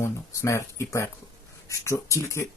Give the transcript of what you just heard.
Смерть і пекло, що тільки.